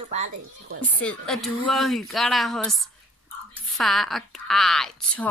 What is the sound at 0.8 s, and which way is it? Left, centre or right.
A woman's voice, centre.